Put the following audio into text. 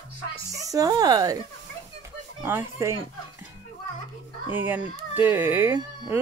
So, I think you're going to do.